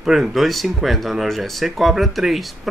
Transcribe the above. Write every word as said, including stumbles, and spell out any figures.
Por exemplo, dois e cinquenta analgésico, você cobra três.